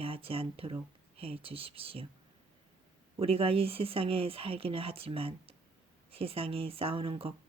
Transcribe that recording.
하지 않도록 해 주십시오. 우리가 이 세상에 살기는 하지만 세상에 싸우는 것.